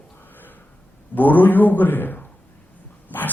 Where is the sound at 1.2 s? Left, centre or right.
Left.